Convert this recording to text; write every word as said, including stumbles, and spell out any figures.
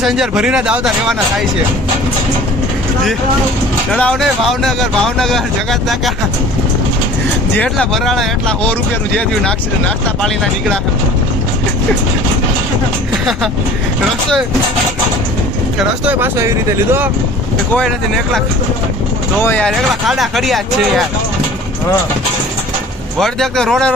Passenger ભરીને જ આવતા રહેવાના થાય છે. તળાવ નહીં, ભાવનગર, ભાવનગર જગત નાકા જેટલા ભરાણા એટલા સો રૂપિયાનું જે થયું નાસ્તા નાસ્તા પાણીના નીકળ્યા. રસ્તો રસ્તો પાછો એવી રીતે લીધો કે કોઈ નથી ને એકલા તો યાર એકલા ખાડા ખડિયા જ છે યાર. હા, વળદેખ તો રોડે.